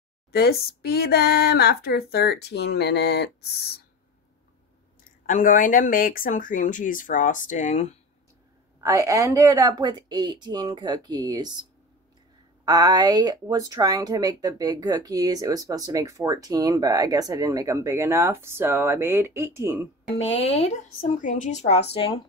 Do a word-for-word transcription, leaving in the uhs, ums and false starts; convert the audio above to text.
This be them after thirteen minutes. I'm going to make some cream cheese frosting. I ended up with eighteen cookies. I was trying to make the big cookies. It was supposed to make fourteen, but I guess I didn't make them big enough, so I made eighteen. I made some cream cheese frosting.